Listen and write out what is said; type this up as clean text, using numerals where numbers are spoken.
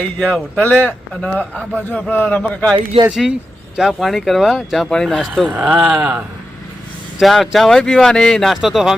આવી ગયા હોટલે અને આ બાજુ આપણા રમા કાકા આવી ગયા છીએ ચા પાણી કરવા, ચા પાણી નાસ્તો. હા. ચા હોય પીવાની, નાસ્તો તો.